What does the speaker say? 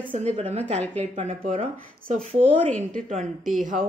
வந்து இப்போ நம்ம கால்குலேட் பண்ண போகிறோம். So 4 into 20, how